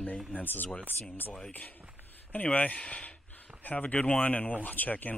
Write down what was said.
Maintenance is what it seems like. Anyway, have a good one, and we'll check in.